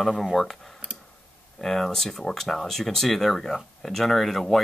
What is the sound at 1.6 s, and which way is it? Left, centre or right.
Speech, centre.